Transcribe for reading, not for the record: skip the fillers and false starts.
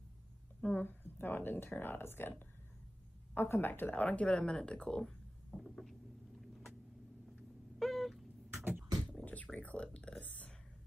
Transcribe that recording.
That one didn't turn out as good. I'll come back to that one. I'll give it a minute to cool. Let me just reclip this.